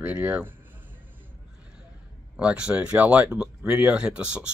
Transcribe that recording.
Video. Like I said, if y'all like the video, hit the